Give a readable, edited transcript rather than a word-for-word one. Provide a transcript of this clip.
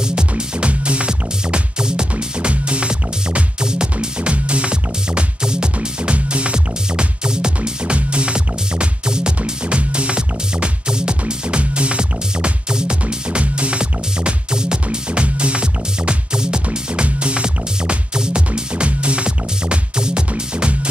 (no speech)